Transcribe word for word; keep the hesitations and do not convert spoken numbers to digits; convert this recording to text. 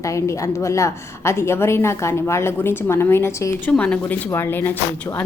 ఉంటాయండి. అందువల్ల అది ఎవరైనా కానీ వాళ్ళ గురించి మనమైనా చేయొచ్చు, మన గురించి వాళ్ళైనా చేయొచ్చు.